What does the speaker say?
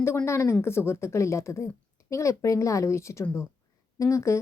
എന്തുകൊണ്ടാണ് നിങ്ങൾക്ക് സുഹൃത്തുക്കളില്ലാത്തത്? നിങ്ങൾ എപ്പോഴെങ്കിലും ആലോചിച്ചിട്ടുണ്ടോ? നിങ്ങൾക്ക്